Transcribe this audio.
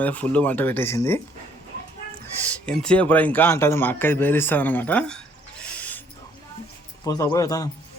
Full మంట పెట్టేసింది. ఎంతసేపు రా ఇంకా అంటుంది మా అక్క, బెదిరిస్తుంది అనమాట. పోతా పోతాను.